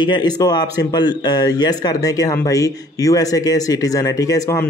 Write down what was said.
ठीक है। इसको आप सिंपल येस कर दें कि हम भाई USA के सिटीज़न है, ठीक है। इसको हम